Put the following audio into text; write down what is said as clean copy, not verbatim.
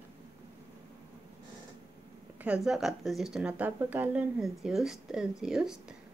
ከዛ ቀጥ እዚህ ውስጥ እናጣብቃለን። እዚህ ውስጥ፣ እዚህ ውስጥ።